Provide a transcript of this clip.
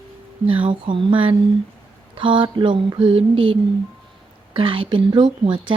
เงาของมันทอดลงพื้นดิน กลายเป็นรูปหัวใจ